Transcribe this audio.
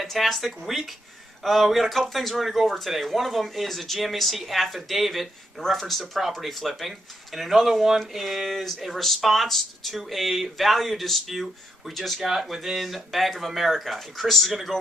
Fantastic week. We got a couple things we're going to go over today. One of them is a GMAC affidavit in reference to property flipping, and another one is a response to a value dispute we just got within Bank of America. And Chris is going to go